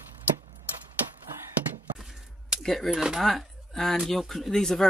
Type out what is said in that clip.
Get rid of that, and these are very